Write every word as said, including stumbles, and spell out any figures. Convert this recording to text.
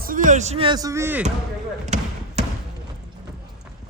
수비 열심히 해, 수비.